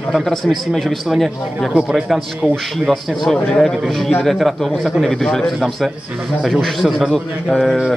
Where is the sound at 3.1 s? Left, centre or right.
Centre.